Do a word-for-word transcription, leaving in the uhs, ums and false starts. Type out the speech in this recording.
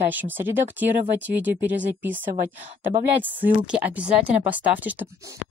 Редактировать видео, перезаписывать, добавлять ссылки. Обязательно поставьте, чтобы.